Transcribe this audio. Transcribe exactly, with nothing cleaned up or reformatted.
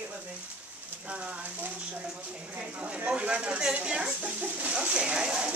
It with me. Uh, okay. Oh, you wanna put that in there? Okay, I.